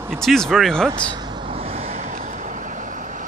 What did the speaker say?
It is very hot.